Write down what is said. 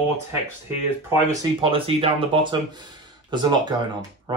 More text here, privacy policy down the bottom. There's a lot going on, right?